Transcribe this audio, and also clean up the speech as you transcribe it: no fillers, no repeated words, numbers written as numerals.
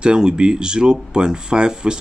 Term will be 0.5 raised